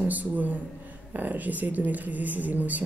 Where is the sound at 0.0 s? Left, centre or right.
Right.